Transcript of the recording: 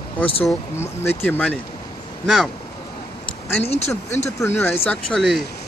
also making money. Now, an entrepreneur is actually